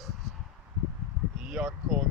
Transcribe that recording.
Jako